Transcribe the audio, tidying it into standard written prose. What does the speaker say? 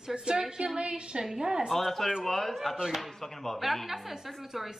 Circulation, yes. Oh, that's what it was? I thought you were talking about But I mean, I said circulatory.